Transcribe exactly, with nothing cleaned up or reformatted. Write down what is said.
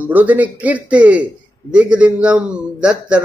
વૃદ્ધની Kirti દિગ્દિંગમ Dutt.